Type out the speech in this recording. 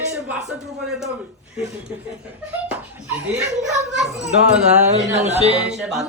162 रुपये देतो मी. किती? 2900.